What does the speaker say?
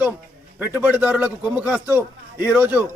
పెట్టుబడిదారులకు కొమ్ము కాస్తూ ఈరోజు.